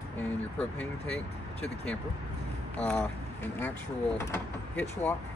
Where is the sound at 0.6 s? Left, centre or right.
Centre.